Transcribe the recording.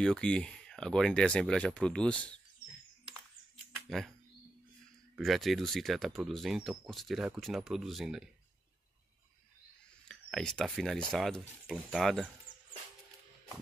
Eu que agora em dezembro ela já produz, né? Eu já tirei do sítio, ela está produzindo, então com certeza vai continuar produzindo aí. Aí está finalizado, plantada.